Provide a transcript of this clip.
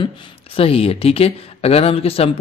सही है। ठीक है, अगर हम इसके संपूर्ण